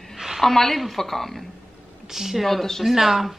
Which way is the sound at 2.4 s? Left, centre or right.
Centre.